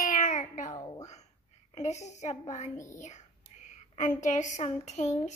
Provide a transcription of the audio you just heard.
Though. And this is a bunny. And there's some things.